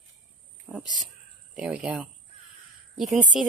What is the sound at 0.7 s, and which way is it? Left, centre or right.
Speech, centre.